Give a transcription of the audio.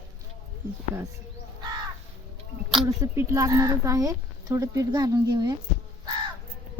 असं थोडंसं पीठ लागणारच आहे, थोडं पीठ घालून घेऊया.